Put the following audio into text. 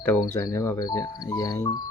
တပုံစံနဲ့ပါပဲဗျ။အရင်။